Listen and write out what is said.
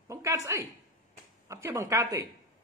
បង្កើតស្អីអត់ចេះបង្កើតទេ។